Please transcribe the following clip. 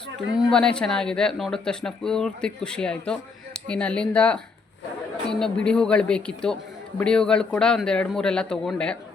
ತುಂಬಾ ಚೆನ್ನಾಗಿದೆ. ನೋಡಿದ ತಕ್ಷಣ ಪೂರ್ತಿ ಖುಷಿ ಆಯಿತು. ಇನ್ನು ಅಲ್ಲಿಂದ ಇನ್ನು ಬಿಡಿ ಹೂಗಳು ಬೇಕಿತ್ತು. ಬಿಡಿ ಹೂಗಳು ಕೂಡ ಒಂದು ಎರಡು ಮೂರೆಲ್ಲ ತೊಗೊಂಡೆ.